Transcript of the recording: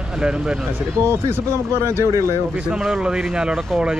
എല്ലാവരും വരുന്നത്. ശരി. ഇപ്പോൾ ഓഫീസ് ഇപ്പോൾ നമുക്ക് പറയാൻ എവിടെയുള്ളത്? ഓഫീസ് നമ്മളുള്ളത് ഇരിഞ്ഞാലക്കുട കോളേജ്.